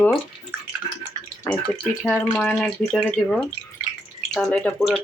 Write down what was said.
এতে পিঠার ময়ানের ভিতরে দিব, তাহলে এটা পুরো।